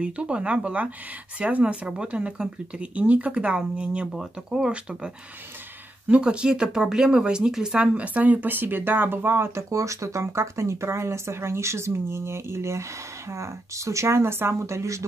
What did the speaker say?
YouTube, она была связана с работой на компьютере. И никогда у меня не было такого, чтобы, ну, какие-то проблемы возникли сами по себе. Да, бывало такое, что там как-то неправильно сохранишь изменения или случайно сам удалишь.